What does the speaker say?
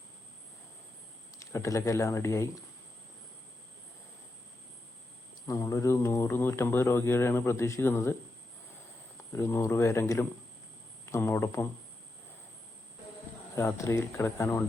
കട്ടിലൊക്കെ എല്ലാം റെഡിയായി. നമ്മളൊരു 100-150 രോഗികളെയാണ് പ്രതീക്ഷിക്കുന്നത്. ഒരു 100 പേരെങ്കിലും നമ്മളോടൊപ്പം രാത്രിയിൽ കിടക്കാനുണ്ട്.